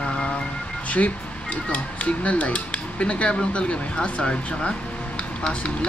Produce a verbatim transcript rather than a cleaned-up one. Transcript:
Shape, ito, signal light. Pinagkaiba lang talaga may hazard tsaka passing light.